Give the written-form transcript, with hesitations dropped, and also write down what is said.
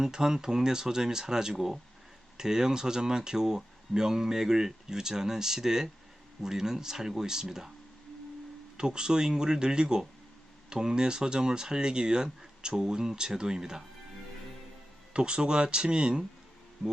많던 동네 서점이 사라지고 대형 서점만 겨우 명맥을 유지하는 시대에 우리는 살고 있습니다. 독서 인구를 늘리고 동네 서점을 살리기 위한 좋은 제도입니다. 독서가 취미인.